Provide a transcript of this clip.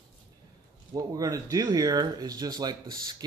What we're going to do here is just like the skin.